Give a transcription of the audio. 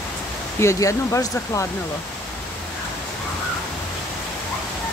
I odjednom baš zahladnelo.